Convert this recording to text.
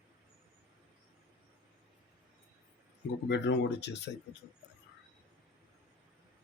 ఇంకొక బెడ్రూమ్ కూడా ఇచ్చేస్తే అయిపోతుంది.